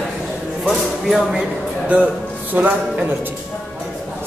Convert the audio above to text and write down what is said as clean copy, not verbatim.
First, we have made the solar energy.